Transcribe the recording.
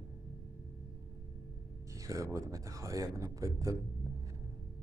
Hijo de puta, me estás jodiendo, no puede estar.